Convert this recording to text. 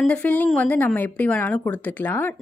அந்த ஃபில்லிங் வந்து நம்ம எப்படி வேணாலும் கொடுத்துக்கலாம்.